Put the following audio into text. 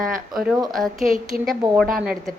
ഒരു കേക്കിന്റെ ബോർഡാണ് എടുത്തിട്ടുള്ളത്.